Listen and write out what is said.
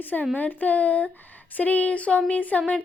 Samarth, Shri Swami Samarth.